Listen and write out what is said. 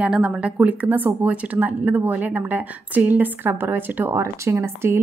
ഞാൻ നമ്മളുടെ കുളിക്കുന്ന സോപ്പ് വെച്ചിട്ട് നല്ലതുപോലെ നമ്മുടെ സ്റ്റീലിന്റെ സ്ക്രബ്ബർ വെച്ചിട്ട് ഉരച്ച് ഇങ്ങനെ സ്റ്റീൽ.